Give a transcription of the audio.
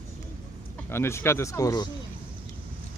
А не чекати скору.